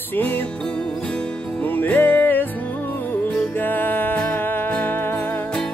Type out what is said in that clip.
Sinto no mesmo lugar.